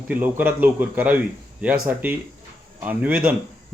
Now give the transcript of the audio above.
ती लवकरात लवकर करावी यासाठी निवेदन.